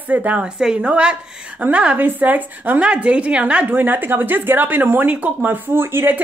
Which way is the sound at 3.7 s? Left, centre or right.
Right.